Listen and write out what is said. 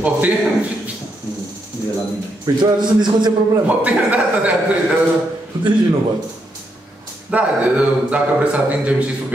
Poftim? Nu e la mine. Păi tu ai adus în discuție problema. Poftim, de asta. Tu ești vinovat. Da, dacă vreți să atingem și subiectul.